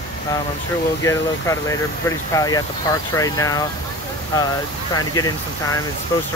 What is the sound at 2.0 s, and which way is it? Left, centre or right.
Speech, centre.